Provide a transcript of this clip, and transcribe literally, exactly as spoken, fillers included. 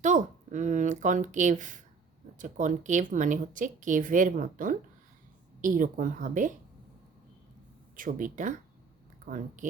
তো কনকেভ, আচ্ছা, কনকেভ মানে হচ্ছে কেভের মতন, এইরকম হবে ছবিটা, কনকেভ।